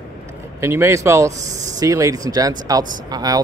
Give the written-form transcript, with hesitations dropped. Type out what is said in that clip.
And you may as well see, ladies and gents, outside.